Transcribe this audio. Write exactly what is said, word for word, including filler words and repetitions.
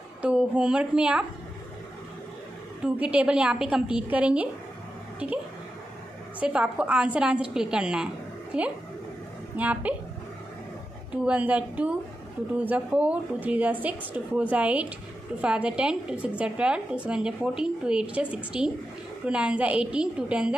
तो होमवर्क में आप टू की टेबल यहाँ पे कंप्लीट करेंगे, ठीक है। सिर्फ आपको answer answer fill करना है, क्लियर। यहाँ पे टू वन ज़ा to, to to ज़ा four, to three ज़ा six, to four ज़ा eight, to five ज़ा ten, to six ज़ा twelve, to seven ज़ा fourteen, to eight ज़ा sixteen, to nine ज़ा eighteen, to ten ज़ा।